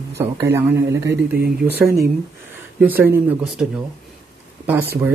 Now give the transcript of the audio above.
So, kailangan nyo ilagay dito yung username na gusto nyo, password.